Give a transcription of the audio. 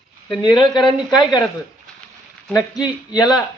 तर नेरळकरांनी काय करायचं नक्की याला?